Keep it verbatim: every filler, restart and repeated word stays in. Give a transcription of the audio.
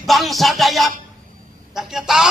Bangsa Dayak. Dan kita tahu.